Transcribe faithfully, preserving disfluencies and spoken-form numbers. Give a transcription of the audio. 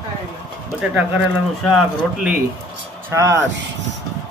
બટેટા કરેલાનું શાક, રોટલી, છાશ.